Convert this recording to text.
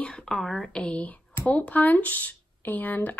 Are a hole punch, and